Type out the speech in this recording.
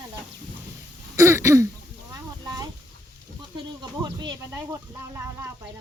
มาหดหลาย หดเทื่อนึงก็บ่หดเป้ปานใด หดลาวๆๆ ไปนะ